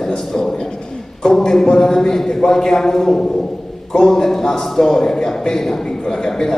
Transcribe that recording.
La storia. Contemporaneamente, qualche anno dopo, con la storia che è appena piccola, che ha appena